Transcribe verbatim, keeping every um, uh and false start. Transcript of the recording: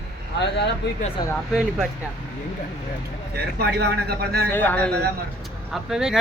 அதெல்லாம் போய் பேசாத, அப்பவே நிப்பாட்டிட்டேன். செருப்பு அடி வாங்கினதுக்கு அப்புறம் தான் சரி, அது- அப்பவே.